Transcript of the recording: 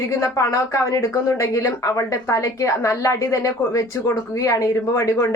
ഇരിക്കുന്ന പണമൊക്കെ അവൻ എടുക്കുന്നുണ്ടെങ്കിലും അവളുടെ തലയ്ക്ക് നല്ല അടി തന്നെ വെച്ചു കൊടുക്കുകയാണ് ഇരുമ്പ് വടി കൊണ്ട്.